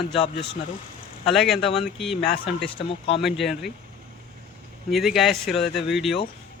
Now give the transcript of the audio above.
Job చేస్తున్నారు. అలాగే ఎంతమందికి మ్యాథ్స్ అంటే ఇష్టమో కామెంట్ చేయండి. ఇది గాయస్ ఈరోజు అయితే వీడియో.